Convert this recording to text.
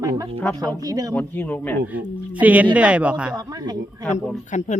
ครับผม ที่เดิม ขนคิงลุกแม่ สิเห็นเรื่อยบ่ค่ะ ออกมาให้ ครับผม คันเพิ่น